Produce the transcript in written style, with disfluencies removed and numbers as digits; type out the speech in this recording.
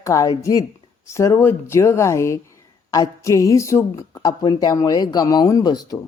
काळजीत सर्व जग आहे. आजचेही सुख आपण त्यामुळे गमावून बसतो.